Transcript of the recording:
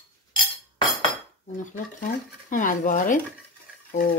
ونخلطهم هم على البارد.